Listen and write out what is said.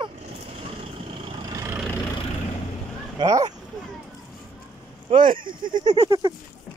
Ha? Oi.